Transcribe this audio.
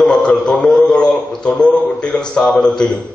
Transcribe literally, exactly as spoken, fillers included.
മക്കൾ, തൊണ്ണൂറുകളോ തൊണ്ണൂറ് കുട്ടികൾ സ്ഥാപനത്തിലും.